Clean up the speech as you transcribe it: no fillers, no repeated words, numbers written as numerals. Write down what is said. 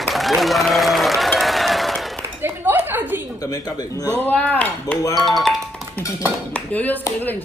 Boa! Terminou, Ricardinho? Também acabei. Boa! Boa! Eu e você, Glenn.